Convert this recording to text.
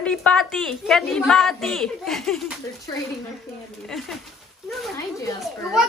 Candy party, candy party. They're trading their candy. Hi, Jasper.